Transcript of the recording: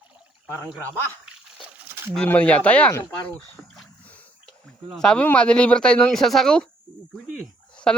Parang graba. Di man yata yan. Isang paros. Sabi mo, ma-deliver tayo ng isa sako. Oo, pwede. Saan?